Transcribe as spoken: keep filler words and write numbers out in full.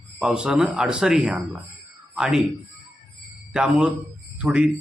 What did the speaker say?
पावसानं अडसरही आणला आणि त्यामुळं थोडी.